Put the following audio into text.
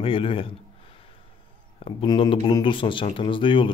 Geliyor yani. Bundan da bulundursanız çantanızda iyi olur.